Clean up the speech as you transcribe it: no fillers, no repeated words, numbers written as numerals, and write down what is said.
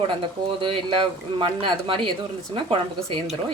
அந்த கோது இல்லை மண் அது மாதிரி எதுவும் இருந்துச்சுன்னா குழம்புக்கு சேர்ந்துடும்.